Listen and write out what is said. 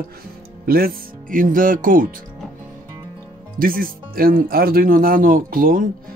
LEDs in the code. This is an Arduino Nano clone.